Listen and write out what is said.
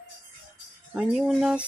Они у нас.